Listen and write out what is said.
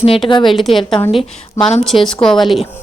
డెఫినెట్గా వెళ్ళి తీరుతామండి. మనం చేసుకోవాలి.